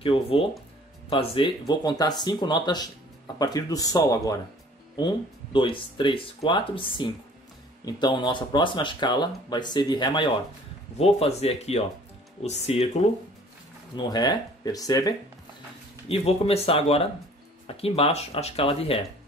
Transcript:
Que eu vou fazer, vou contar 5 notas a partir do Sol agora. 1, 2, 3, 4, 5. Então, nossa próxima escala vai ser de Ré maior. Vou fazer aqui, ó, o círculo no Ré, percebe? E vou começar agora aqui embaixo a escala de Ré.